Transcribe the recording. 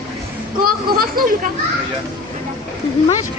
Кого сумка? Ти знімаєш?